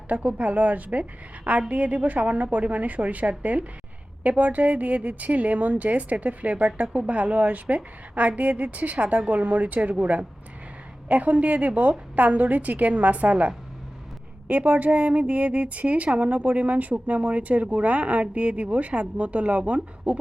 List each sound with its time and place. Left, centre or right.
0.1 s speech: right